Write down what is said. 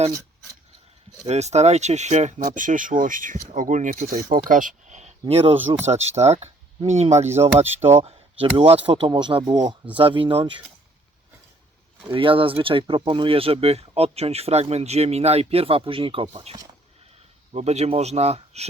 Starajcie się na przyszłość, ogólnie tutaj pokaż, nie rozrzucać tak, minimalizować to, żeby łatwo to można było zawinąć. Ja zazwyczaj proponuję, żeby odciąć fragment ziemi najpierw, a później kopać, bo będzie można